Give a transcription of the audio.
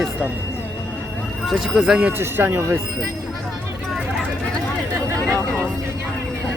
Turystom. Przeciwko zanieczyszczaniu wyspy.